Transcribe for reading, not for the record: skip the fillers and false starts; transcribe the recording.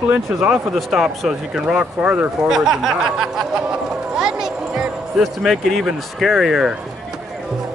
Inches off of the stop so you can rock farther forwards and back. That'd make me nervous. Just to make it even scarier.